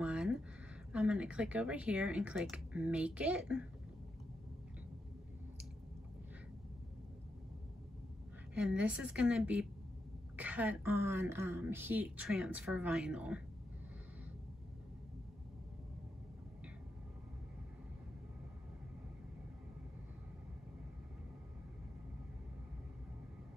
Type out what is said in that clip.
One. I'm going to click over here and click make it. And this is going to be cut on heat transfer vinyl.